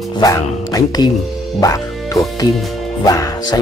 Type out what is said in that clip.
Vàng ánh kim, bạc thuộc kim và xanh.